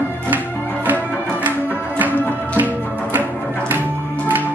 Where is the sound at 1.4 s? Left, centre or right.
Right.